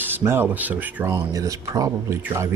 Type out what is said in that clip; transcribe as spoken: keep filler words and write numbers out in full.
Smell is so strong it is probably driving.